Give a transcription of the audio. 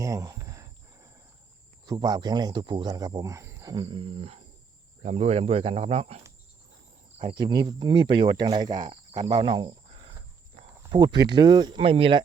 แห้ง สุขภาพแข็งแรงทุกผู้ท่านครับผม ลำด้วยลำด้วยกันนะครับเนาะ การคลิปนี้มีประโยชน์จังไรกับการเบ้าน้อง พูดผิดหรือไม่มีละ